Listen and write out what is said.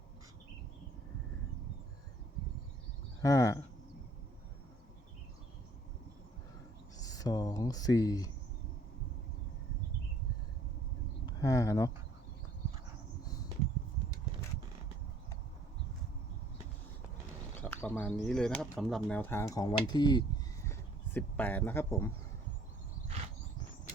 5 2 4 5เนาะ ครับประมาณนี้เลยนะครับสำหรับแนวทางของวันที่ 18 นะครับผม